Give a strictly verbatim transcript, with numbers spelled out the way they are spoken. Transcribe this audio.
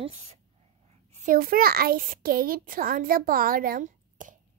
Silver ice skates on the bottom.